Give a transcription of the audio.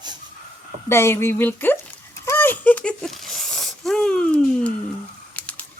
Dairy Milk.